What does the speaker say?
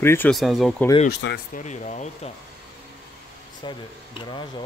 Pričao sam za kolegu što restaurira auta. Sad je garaža.